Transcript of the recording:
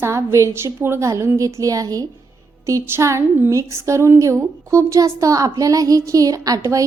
वेलची पूड घालून घेतली आहे. ती छान मिक्स करून घेऊ. खूप जास्त आपल्याला ही खीर आटवायची.